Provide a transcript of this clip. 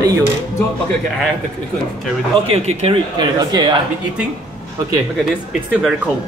Ayo. Okay, I have to carry this. Okay, carry it, carry it. Okay, I've been eating. Okay. Look at this. It's still very cold.